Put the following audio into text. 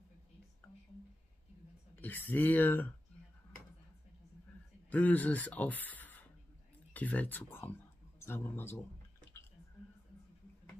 Ich sehe Böses auf die Welt zu kommen, sagen wir mal so.